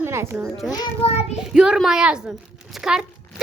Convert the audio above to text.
Yoruma yazın. Çıkart.